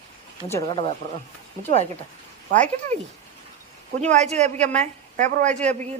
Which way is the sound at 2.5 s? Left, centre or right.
Right.